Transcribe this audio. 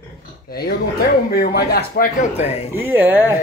Eu não tenho o meu, mas das porcas eu tenho. E é.